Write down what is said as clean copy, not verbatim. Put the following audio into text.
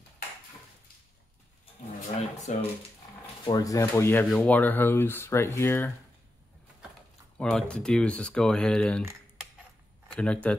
All right, so for example, you have your water hose right here. What I like to do is just go ahead and connect that